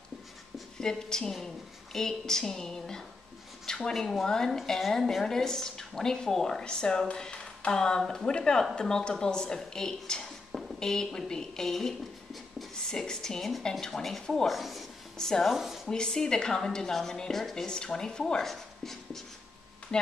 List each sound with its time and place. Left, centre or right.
0.7 s a woman's voice: centre
3.6 s a sound: centre
3.9 s a woman's voice: centre
15.1 s a woman's voice: centre
15.4 s speech: centre
15.9 s a woman's voice: centre
17.6 s a woman's voice: centre
19.9 s speech: left